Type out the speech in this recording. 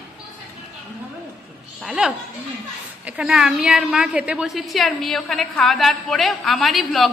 ভালো। এখানে আমি আর মা খেতে বসেছি, আর মেয়ে ওখানে খাওয়া দাওয়ার পরে আমারই ব্লগ।